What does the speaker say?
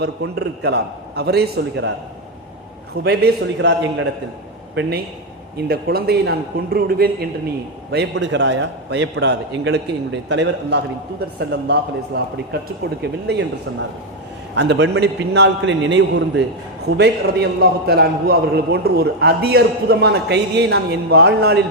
அவர் கொன்றிருக்கலாம். அவரே சொல்கிறார், ஹுபைபே சொல்கிறார் எங்களிடத்தில், பெண்ணை, இந்த குழந்தையை நான் கொன்று விடுவேன் என்று நீ பயப்படுகிறாயா? பயப்படாது. எங்களுக்கு எங்களுடைய தலைவர் அல்லாஹ்வின் தூதர் ஸல்லல்லாஹு அலைஹி வஸல்லம் அப்படி கற்றுக் கொடுக்கவில்லை என்று சொன்னார்கள். அந்த பெண்மணி பின்னாட்களில் நினைவு கூர்ந்து, ஹுபைப் ரலியல்லாஹு தஆலா அன்ஹு அவர்கள் போன்று ஒரு அதி அற்புதமான கைதியை நான் என் வாழ்நாளில்